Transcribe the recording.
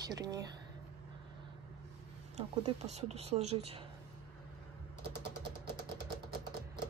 Херні. А куди посуду сложить?